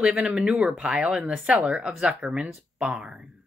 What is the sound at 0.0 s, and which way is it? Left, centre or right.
Speech, centre.